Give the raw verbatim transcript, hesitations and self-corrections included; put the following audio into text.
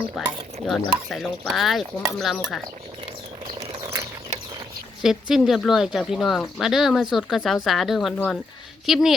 ไปยอดผักใส่ลงไปขมอำลำค่ะ เสร็จสิ้นเรียบร้อยจ้ะพี่น้อง มาเด้อมาสดกับสาวสาเด้อหอนๆคลิปนี้